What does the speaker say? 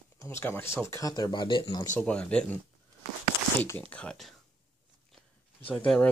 Almost got myself cut there, but I didn't. I'm so glad I didn't. I hate getting cut. Just like that right.